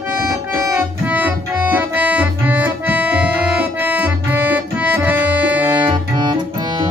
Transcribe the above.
(no speech)